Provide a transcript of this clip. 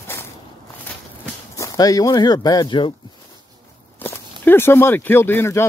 Hey, you want to hear a bad joke? Hear somebody killed the Energizer